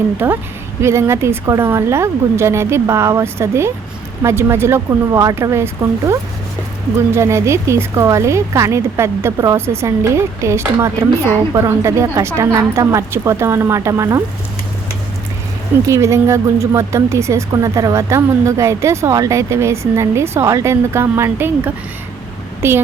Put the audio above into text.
ఈ విధంగా తీసుకోవడం వల్ల గుంజ అనేది బాగా వస్తుంది. మధ్య మధ్యలో కొన్ని వాటర్ వేసుకుంటూ గుంజ అనేది తీసుకోవాలి. కానీ ఇది పెద్ద ప్రాసెస్ అండి. టేస్ట్ మాత్రం సూపర్ ఉంటుంది. ఆ కష్టాన్ని అంతా మర్చిపోతాం అన్నమాట మనం. ఇంక ఈ విధంగా గుంజు మొత్తం తీసేసుకున్న తర్వాత ముందుగా అయితే సాల్ట్ అయితే వేసిందండి. సాల్ట్ ఎందుకమ్మ అంటే ఇంకా.